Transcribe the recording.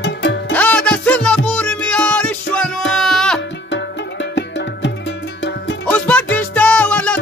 هذا سنة بور ميار الشونوه. اوزبكستان ولا.